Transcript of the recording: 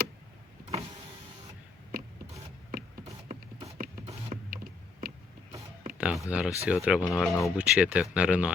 Так, зараз його треба, мабуть, обучити, як на Рено.